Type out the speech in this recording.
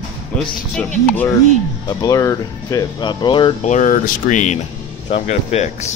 This is a blurred screen. So I'm gonna fix.